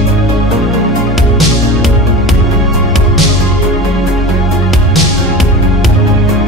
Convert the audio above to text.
(no speech)